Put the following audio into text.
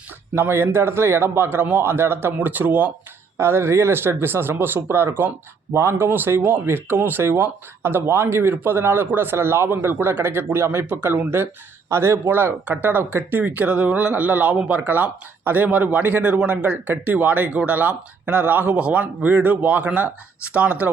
நம்ம எந்த இடத்துல இடம் பார்க்குறோமோ அந்த இடத்த முடிச்சிருவோம். அது real estate business ரொம்ப சூப்பராக இருக்கும். வாங்கவும் செய்வோம், விற்கவும் செய்வோம். அந்த வாங்கி விற்பதனால கூட சில லாபங்கள் கூட கிடைக்கக்கூடிய அமைப்புகள் உண்டு. அதே போல் கட்டடம் கட்டி விற்கிறது நல்ல லாபம் பார்க்கலாம். அதே மாதிரி வணிக நிறுவனங்கள் கட்டி வாடகைக்கு விடலாம். ஏன்னா ராகு பகவான் வீடு வாகன ஸ்தானத்தில்.